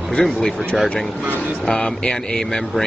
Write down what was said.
Presumably for charging, and a membrane.